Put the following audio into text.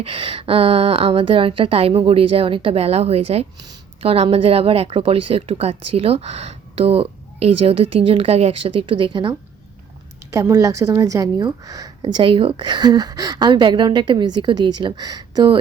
আমাদের অনেকটা টাইমও গড়িয়ে যায়, অনেকটা বেলা হয়ে যায়, কারণ আমাদের আবার অ্যাক্রোপলিসেও একটু কাজ ছিল। তো এই যে ওদের তিনজনকে আগে একসাথে একটু দেখে নাও, কেমন লাগছে তোমরা জানিও। যাই হোক, আমি ব্যাকগ্রাউন্ডে একটা মিউজিকও দিয়েছিলাম। তো।